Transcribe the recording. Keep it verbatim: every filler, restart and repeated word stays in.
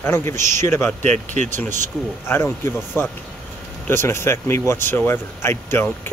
I don't give a shit about dead kids in a school. I don't give a fuck. Doesn't affect me whatsoever. I don't care.